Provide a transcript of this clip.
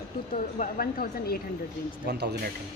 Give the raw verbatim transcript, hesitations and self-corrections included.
Two one thousand eight hundred range. One thousand eight hundred.